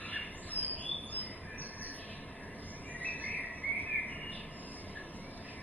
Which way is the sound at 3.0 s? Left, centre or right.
Left.